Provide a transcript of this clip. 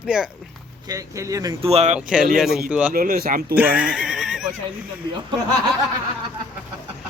เนี่ย แค่เลียหนึ่งตัวครับ แค่เลียหนึ่งตัว roller สามตัวฮะ พอใช้ลิ้นอย่างเดียว